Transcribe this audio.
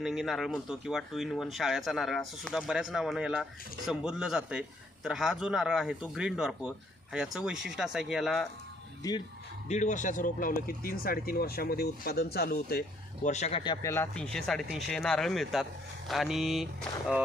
नंगी नारळ म्हणतो किंवा 2 in 1 शाळ्याचा नारळ असं सुद्धा बऱ्याच नावानं याला संबोधलं जातं आहे. तर हा जो नारळ आहे तो ग्रीन डॉर्फ. हा याचं वैशिष्ट्य असं आहे की याला दीड दीड वर्षाचं रोप लावलं की 3-3.5 वर्षामध्ये उत्पादन चालू होतं आहे. वर्षाकाठी आपल्याला 300-350 नारळ मिळतात आणि.